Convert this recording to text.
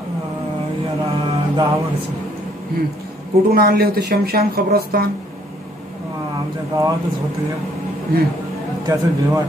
याला 10 वर्ष. कुठून आणले होते शमशान कब्रस्तान? आमच्या गावातच होतं एक. त्याचं भेवा.